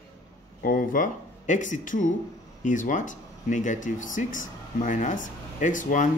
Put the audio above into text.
Over x2 is what? Negative 6 minus x1.